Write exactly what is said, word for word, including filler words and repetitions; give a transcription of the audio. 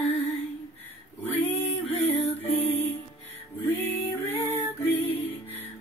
We will be, we will be.